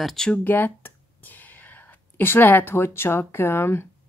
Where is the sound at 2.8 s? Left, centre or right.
Left.